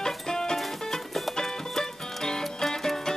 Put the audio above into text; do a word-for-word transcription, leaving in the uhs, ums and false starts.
(no speech)